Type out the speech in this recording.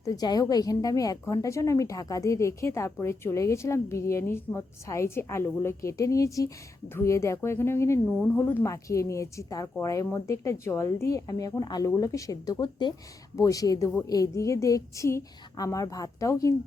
তো যাই হোক, এখানটা আমি 1 ঘন্টার জন্য আমি ঢাকা দিয়ে রেখে তারপরে চলে গেছিলাম বিরিয়ানির মতো সাইজে আলুগুলো কেটে নিয়েছি, ধুয়ে দেখো এখানে নুন হলুদ মাখিয়ে নিয়েছি। তার কড়াইয়ের মধ্যে একটা জল দিয়ে আমি এখন আলুগুলোকে সেদ্ধ করতে বসিয়ে দেবো। এইদিকে দেখছি আমার ভাতটাও কিন্তু।